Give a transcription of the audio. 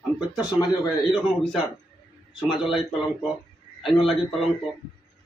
আমি প্রত্যেক সমাজের এইরকম অফিসার সমাজের লাগি কলঙ্ক, আইনের লাগি কলঙ্ক।